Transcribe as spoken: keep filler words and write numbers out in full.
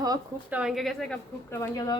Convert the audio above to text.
খুবটা ভাঙ্গে গেছে, খুবটা ভাঙ্গে।